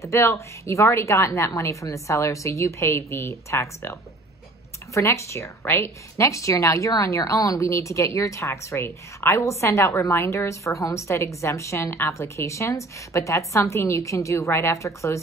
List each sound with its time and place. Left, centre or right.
0.0 s a woman's voice: left
4.9 s a woman's voice: left